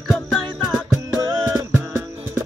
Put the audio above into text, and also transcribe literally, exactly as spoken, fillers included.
Cầm tay ta cùng mơ màng.